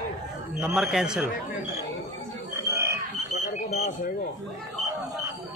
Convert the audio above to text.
Number cancel.